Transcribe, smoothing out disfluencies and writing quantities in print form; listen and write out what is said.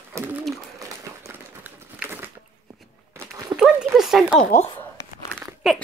For 20% off,